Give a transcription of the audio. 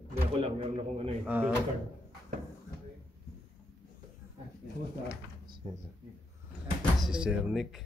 Hindi, ako lang. Meron akong ano eh, credit card. Kumusta? Si Sir Nick.